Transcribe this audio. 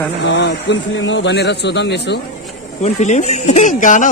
कुन फिल्म हो भनेर सोधौँ यसो। कुन फिल्म? गाना।